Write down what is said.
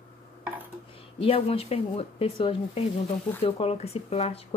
E algumas pessoas me perguntam por que eu coloco esse plástico.